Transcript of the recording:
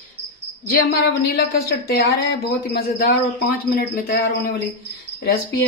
ये हमारा vanilla custard तैयार है। बहुत ही मज़ेदार और 5 मिनट में तैयार होने वाली रेसिपी है।